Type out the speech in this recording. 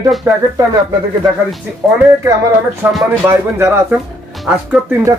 এটার প্যাকেটটা আমি আপনাদেরকে দেখা দিচ্ছি। অনেকে আমার অনেক সম্মানী ভাই বোন যারা আছেন, আজকে তিনটা।